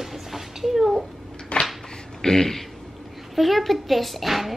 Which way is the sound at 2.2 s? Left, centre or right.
Centre.